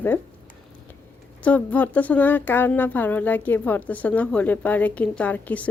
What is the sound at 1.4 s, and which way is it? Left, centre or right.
Speech, centre.